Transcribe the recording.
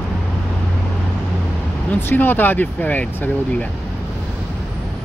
Non si nota la differenza, devo dire.